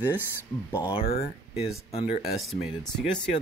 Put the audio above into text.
This bar is underestimated. So you guys see how